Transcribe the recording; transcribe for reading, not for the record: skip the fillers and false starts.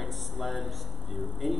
Sledge, do any.